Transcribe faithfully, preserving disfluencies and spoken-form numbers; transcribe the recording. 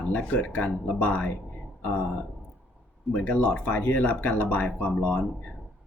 และเกิดการระบาย เหมือนกับหลอดไฟที่ได้รับการระบายความร้อน